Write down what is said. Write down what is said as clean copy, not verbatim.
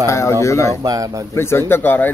ឲ្យយើងហើយ បាទដល់ ភ្លេចស្រោចទឹកក៏អត់អី។